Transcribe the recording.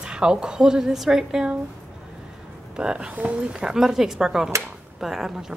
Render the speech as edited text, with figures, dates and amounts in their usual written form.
How cold it is right now. But holy crap. I'm about to take Sparkle on a walk, but I'm not gonna.